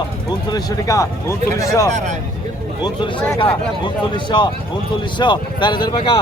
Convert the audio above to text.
3900 টাকা, 3900, 3900 টাকা, 3900, 3900, 4000 টাকা।